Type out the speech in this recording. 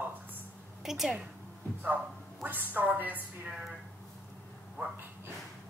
Peter. So, which store does Peter work in?